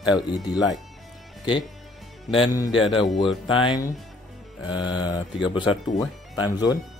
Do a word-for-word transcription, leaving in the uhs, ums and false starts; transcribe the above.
L E D light. Okay. Then dia ada world time uh, tiga puluh satu eh time zone.